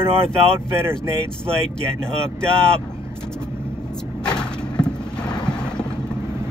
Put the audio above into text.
North Outfitters, Nate Slate getting hooked up.